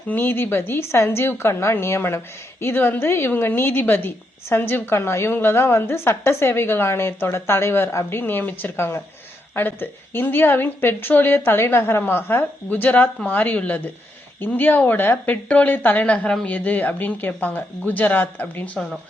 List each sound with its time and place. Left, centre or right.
0.1 s a woman's voice: left